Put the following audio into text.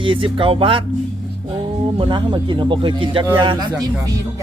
29 บาท โอ้ มื้อหน้าเฮามากิน เฮาบ่เคยกินจักอย่าง น้ำจิ้มฟรีทุกอย่